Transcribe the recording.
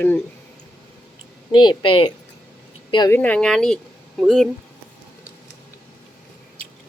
นี่ไปเอาอยู่หน้างานอีก มื้ออื่น